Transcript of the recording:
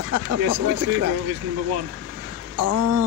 Yeah, so that's Hoover is number one. Ah.